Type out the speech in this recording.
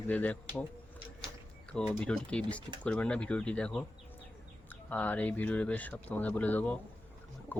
দেখো। তো ভিডিওটিকে স্কিপ করবেন না, ভিডিওটি দেখো। আর এই ভিডিওর বেশ সব তোমাদের বলে দেবো।